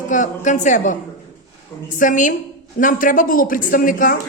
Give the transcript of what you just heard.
Канцеба. Самим нам треба було представника.